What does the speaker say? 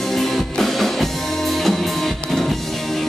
(no speech)